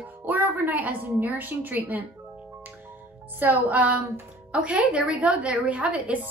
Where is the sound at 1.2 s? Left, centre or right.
Right.